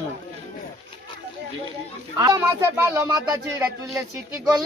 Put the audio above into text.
ମାସେ ପାଲ ମାତା ଛିଡ଼ା ଚୁଲେ ସିଟି ଗଲେ।